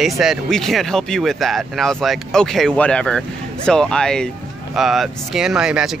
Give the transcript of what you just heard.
They said, we can't help you with that. And I was like, okay, whatever. So I scanned my Magic